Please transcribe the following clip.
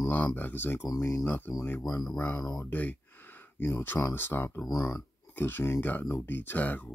Linebackers ain't going to mean nothing when they run around all day, you know, trying to stop the run because you ain't got no D tackle.